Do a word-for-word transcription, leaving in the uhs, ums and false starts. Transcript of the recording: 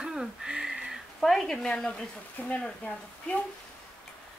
Poi che mi hanno preso, che mi hanno ordinato più?